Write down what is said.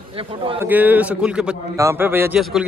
आगे स्कूल के बच्चे यहाँ पे भैया जी स्कूल।